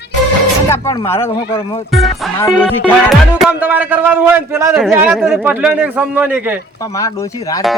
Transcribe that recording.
અલ્યા, પણ મારે તો શું કરું? મારા ડોશી ક્યાં? બૈરાનું કામ તમારે કરવાનું હોય ને, પેલા નથી આયા તો પટલો ને સમનો ને કે. પણ મારા ડોશી રાત.